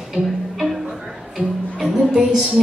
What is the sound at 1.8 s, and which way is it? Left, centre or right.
Music, centre.